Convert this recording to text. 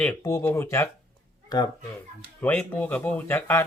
ขปู่บ่ฮู้จัก ครับ หวยปู่ก็บ่ฮู้จักอ่าน